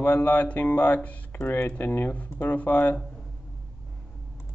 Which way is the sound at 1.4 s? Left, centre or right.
Left.